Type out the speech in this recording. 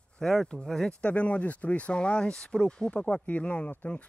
Certo? A gente está vendo uma destruição lá, a gente se preocupa com aquilo. Não, nós temos que